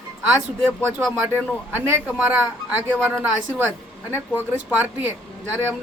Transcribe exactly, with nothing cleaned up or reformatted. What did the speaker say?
આ સુધી પહોંચવા માટેનું અનેક અમારા આગેવાનોના આશીર્વાદ અને કોંગ્રેસ પાર્ટીએ જ્યારે અમને.